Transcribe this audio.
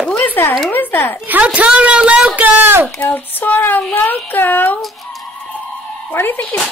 Who is that? Who is that? El Toro Loco! El Toro Loco! Why do you think he's